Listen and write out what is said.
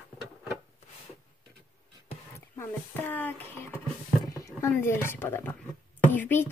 Mamy takie. Mam nadzieję, że się podoba. I wbijcie.